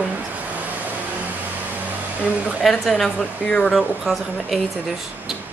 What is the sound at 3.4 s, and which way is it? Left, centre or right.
Speech, left.